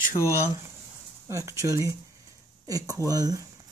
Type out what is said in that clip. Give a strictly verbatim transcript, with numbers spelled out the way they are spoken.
Actual actually equal.